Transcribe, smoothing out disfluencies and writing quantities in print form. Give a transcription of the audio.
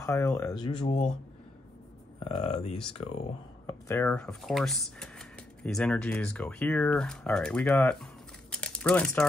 Pile as usual. These go up there, of course. These energies go here. All right, we got Brilliant Star.